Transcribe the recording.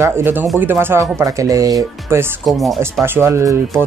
Y lo tengo un poquito más abajo para que le dé pues como espacio al